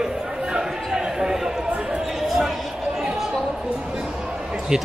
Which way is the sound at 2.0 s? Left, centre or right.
Centre.